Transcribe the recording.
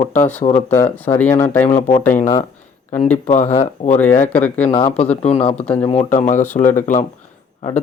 Potash உரத்தை சரியான டைமில் போட்டிங்கன்னா கண்டிப்பாக ஒரு ஏக்கருக்கு 40 to 45 மூட்டை மகசூல் எடுக்கலாம்.